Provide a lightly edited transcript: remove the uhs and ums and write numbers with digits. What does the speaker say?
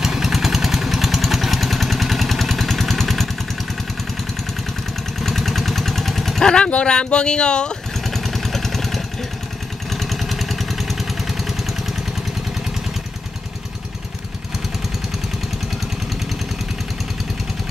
Rampung-rampung iki kok.